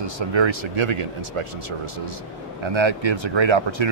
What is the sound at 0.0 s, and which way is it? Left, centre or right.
Speech, right.